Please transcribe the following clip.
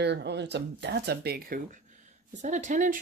Oh, that's a big hoop. Is that a 10-inch?